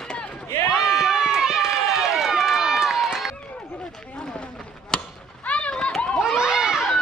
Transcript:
Yeah!